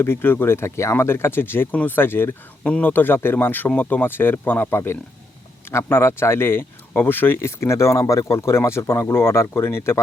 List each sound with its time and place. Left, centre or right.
0.0 s speech: left